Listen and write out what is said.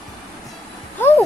No.